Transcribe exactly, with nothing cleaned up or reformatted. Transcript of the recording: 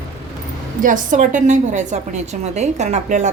जास्त वाटण नाही भरायचं आपण याच्यामध्ये, कारण आपल्याला.